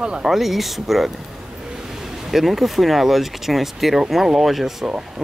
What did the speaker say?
Olha isso, brother. Eu nunca fui numa loja que tinha uma esteira, uma loja só.